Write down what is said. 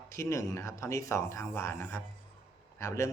ที่1นะครับท่อนที่2ทางหวานนะครับ เริ่ม